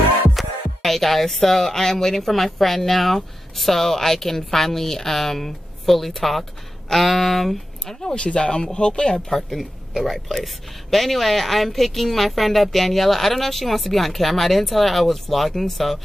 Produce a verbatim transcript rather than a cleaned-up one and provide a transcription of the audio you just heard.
Alright guys, so I am waiting for my friend now so I can finally um, fully talk. Um, I don't know where she's at. Um, hopefully I parked in the right place. But anyway, I'm picking my friend up, Daniela. I don't know if she wants to be on camera. I didn't tell her I was vlogging, so.